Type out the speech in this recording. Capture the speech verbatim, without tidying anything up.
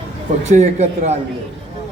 पक्ष एकत्र आणले.